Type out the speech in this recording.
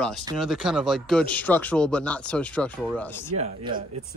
Rust, you know, the kind of like good structural but not so structural rust. Yeah, yeah. It's